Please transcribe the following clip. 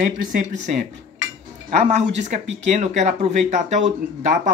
Sempre, sempre, sempre. Ah, mas o disco é pequeno, eu quero aproveitar até o... Dá para